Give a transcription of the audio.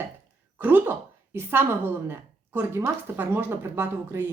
Круто! І саме головне, Кордімакс тепер можна придбати в Україні.